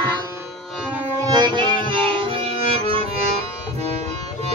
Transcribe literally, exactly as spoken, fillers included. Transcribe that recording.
(no speech)